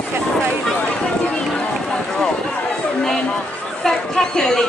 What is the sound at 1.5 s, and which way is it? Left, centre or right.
Run, centre.